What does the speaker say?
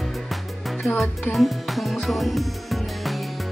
저 같은 동손을.